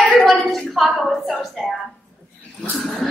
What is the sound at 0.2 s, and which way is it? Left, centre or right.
Music, centre.